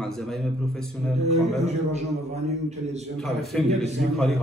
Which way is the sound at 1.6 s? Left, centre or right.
Right.